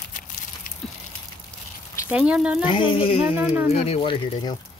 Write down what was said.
Daniel, no, no, baby. No, no, no, no. We don't need water here, Daniel.